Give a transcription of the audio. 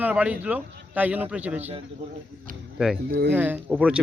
বাড়ির লোক, তাই জন্য উপরে চেপেছে। তাই? হ্যাঁ। উপরে।